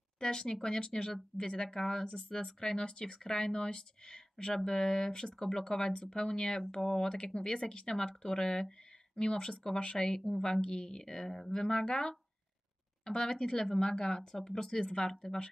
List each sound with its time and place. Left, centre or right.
0.2 s speech: left
1.8 s speech: centre
14.6 s speech: left